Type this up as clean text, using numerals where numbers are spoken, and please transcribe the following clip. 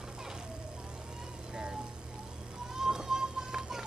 Carlos.